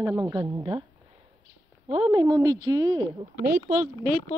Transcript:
Namang ganda. Wow, may momiji. Maple.